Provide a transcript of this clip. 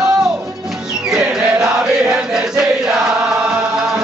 Tiene la Virgen de Chilla.